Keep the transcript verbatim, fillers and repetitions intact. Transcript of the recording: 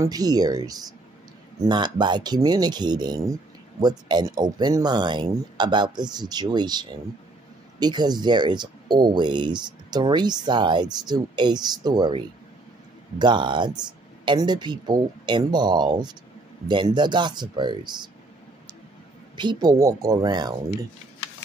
Peers, not by communicating with an open mind about the situation, because there is always three sides to a story: God's and the people involved, then the gossipers. People walk around.